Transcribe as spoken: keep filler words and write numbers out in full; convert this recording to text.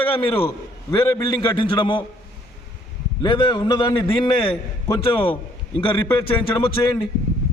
మీరు వేరే బిల్డింగ్ కట్టించడము లేదా ఉన్నదాన్ని దీన్నే కొంచెం ఇంకా రిపేర్ చేయించడమో చేయండి.